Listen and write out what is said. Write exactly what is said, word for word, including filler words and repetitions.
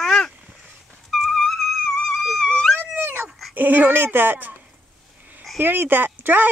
You don't need that. You don't need that. Drive!